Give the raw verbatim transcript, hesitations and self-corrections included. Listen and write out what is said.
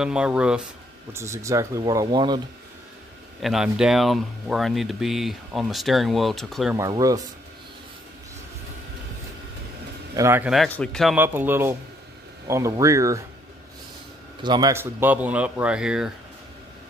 My roof, which is exactly what I wanted, and I'm down where I need to be on the steering wheel to clear my roof. And I can actually come up a little on the rear because I'm actually bubbling up right here.